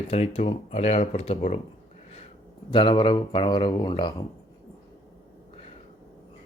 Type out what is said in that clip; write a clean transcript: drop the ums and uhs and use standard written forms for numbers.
தனித்துவம் அடையாளப்படுத்தப்படும். தனவரவு பணவரவு உண்டாகும்.